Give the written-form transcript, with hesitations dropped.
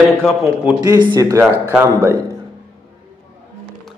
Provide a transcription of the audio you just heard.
Lè m kanpe on kote, se traka m bay.